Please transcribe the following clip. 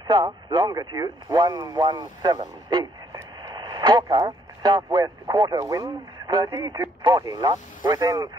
South, longitude 117 east. Forecast, southwest quarter winds 30 to 40 knots within.